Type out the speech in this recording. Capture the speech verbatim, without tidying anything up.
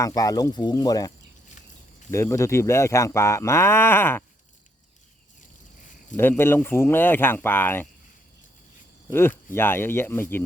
างป่าหลงฝูงบ่เนี่ย เดินไปทุกทีแล้วช้างป่ามา เดินเป็นหลงฝูงแล้วช้างป่าเนี่ย เออหญ้าเยอะแยะไม่กิน